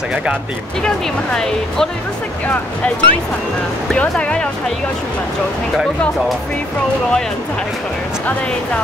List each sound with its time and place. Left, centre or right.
0.8 s speech: centre
2.4 s speech: left